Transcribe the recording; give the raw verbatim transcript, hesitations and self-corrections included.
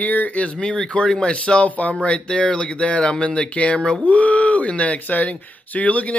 Here is me recording myself. I'm right there. Look at that. I'm in the camera. Woo! Isn't that exciting? So you're looking